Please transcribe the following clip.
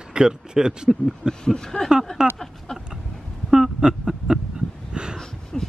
Картечник.